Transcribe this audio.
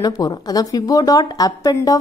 போறோம். அதான் Fibo dot append of.